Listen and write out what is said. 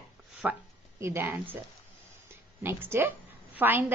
5. இது answer. Next, find.